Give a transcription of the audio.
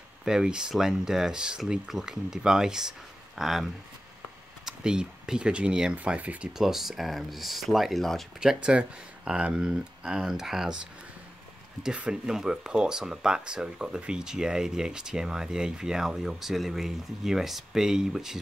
Very slender, sleek looking device. The PicoGenie M550 Plus is a slightly larger projector and has a different number of ports on the back. So we've got the VGA, the HDMI, the AVL, the auxiliary, the USB, which is